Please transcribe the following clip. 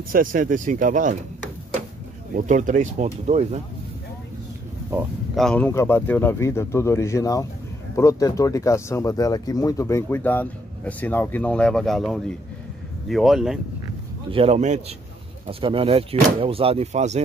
65 cavalos. Motor 3.2, né? Ó, carro nunca bateu na vida, tudo original. Protetor de caçamba dela aqui, muito bem cuidado. É sinal que não leva galão de óleo, né? Geralmente, as caminhonetes que é usada em fazenda.